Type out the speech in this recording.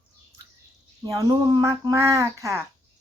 เหนียวนุ่มมากๆค่ะ